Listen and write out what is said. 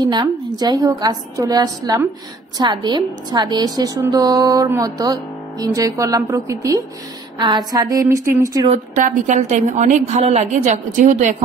না। যাই হোক, আজ চলে আসলাম ছাদে। ছাদে এসে সুন্দর মতো এনজয় করলাম প্রকৃতি। আর ছাদে মিষ্টি মিষ্টি রোদটা বিকাল টাইমে অনেক ভালো লাগে, যেহেতু এখন।